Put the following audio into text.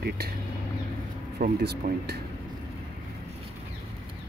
It from this point.